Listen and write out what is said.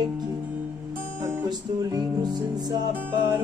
A questo libro senza parole.